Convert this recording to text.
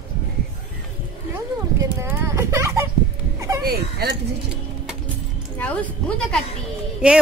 உனக்கு என்ன? ஏய், எல்லாம் திசிச்சு. மூஞ்ச காட்டுடி. ஏ.